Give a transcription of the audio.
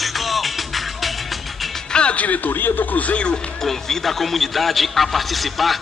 A diretoria do Cruzeiro convida a comunidade a participar.